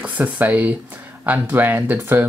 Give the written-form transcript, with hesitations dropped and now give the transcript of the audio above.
It's a unbranded